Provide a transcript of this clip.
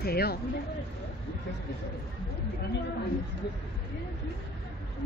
세요.